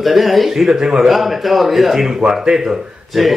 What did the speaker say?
¿Tenés ahí? Sí, lo tengo acá. Ah, me estaba olvidando. Él tiene un cuarteto. Sí.